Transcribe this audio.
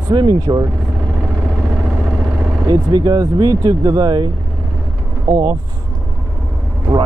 Swimming shorts. It's because we took the day off.